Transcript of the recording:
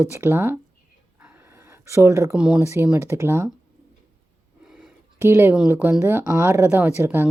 வச்சுக்கலாம். ஷோல்டருக்கு 3 சீம் எடுத்துக்கலாம். கீழே இவங்களுக்கு வந்து 6.5 தான் வச்சுருக்காங்க.